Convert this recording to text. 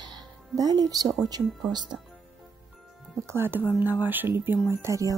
Далее все очень просто. Выкладываем на вашу любимую тарелку.